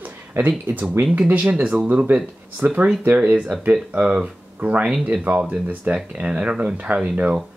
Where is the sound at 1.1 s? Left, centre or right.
Right.